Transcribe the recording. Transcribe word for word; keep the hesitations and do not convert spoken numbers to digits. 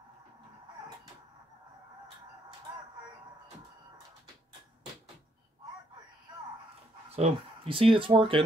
So you see it's working.